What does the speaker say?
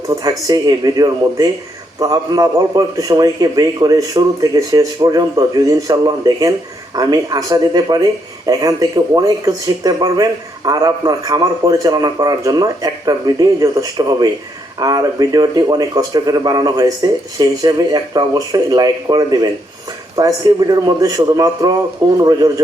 থাকছে এই ভিডিওর মধ্যে। তো আপনার অল্প একটু সময়কে ব্যয় করে শুরু থেকে শেষ পর্যন্ত যদি ইনশাল্লাহ দেখেন, আমি আশা দিতে পারি এখান থেকে অনেক কিছু শিখতে পারবেন। আর আপনার খামার পরিচালনা করার জন্য একটা ভিডিও যথেষ্ট হবে। আর ভিডিওটি অনেক কষ্ট করে বানানো হয়েছে, সেই হিসাবে একটা অবশ্যই লাইক করে দিবেন। তো আজকের ভিডিওর মধ্যে শুধুমাত্র কোন রোগের